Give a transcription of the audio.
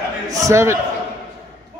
7.